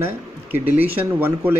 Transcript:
है कि डिलीशन 1 को।